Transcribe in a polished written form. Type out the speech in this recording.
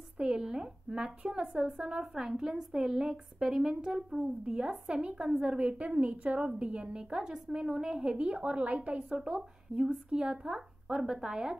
Stele ने, Matthew Meselson और Franklin stele ने एक्सपेरिमेंटल प्रूफ दिया semi conservative nature of DNA का, जिसमें इन्होंने हेवी और light isotope use किया था और बताया।